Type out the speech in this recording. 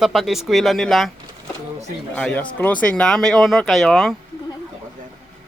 Sa pag-eskwela nila. Ayos. Closing na. May honor kayo?